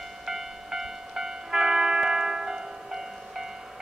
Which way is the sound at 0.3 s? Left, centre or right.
Centre.